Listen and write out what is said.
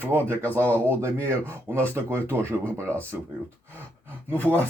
Фронт, як казала Голда Меїр, у нас такое тоже выбрасывают. Ну, власне.